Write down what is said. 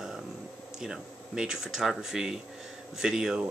You know, major photography, video,